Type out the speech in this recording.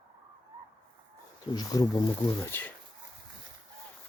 To już grubo mogło być.